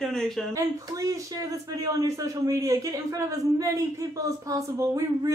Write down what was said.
donation. And please share this video on your social media. Get it in front of as many people as possible. We